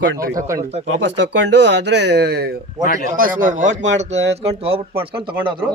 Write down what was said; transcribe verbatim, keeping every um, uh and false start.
ವಾಪಸ್ ತಕೊಂಡು ಆದ್ರೆ ವಾಪಸ್ ವೋಟ್ ಮಾಡ್ಕೊಂಡು ವೋಟ್ ಮಾಡ್ಸ್ಕೊಂಡು ತಗೊಂಡೋದ್ರು.